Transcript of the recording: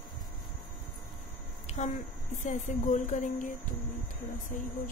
हम इसे ऐसे गोल करेंगे तो ये थोड़ा सही हो।